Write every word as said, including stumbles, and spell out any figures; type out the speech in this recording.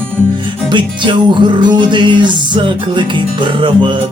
Биття у груди, заклики, бравада.